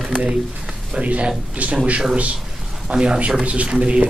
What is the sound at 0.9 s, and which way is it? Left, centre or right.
Speech, right.